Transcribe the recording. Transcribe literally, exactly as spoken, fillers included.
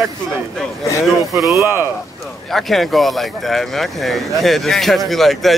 Respectfully. Do it for the love. I can't go out like that, man. I can't. You can't just catch me like that.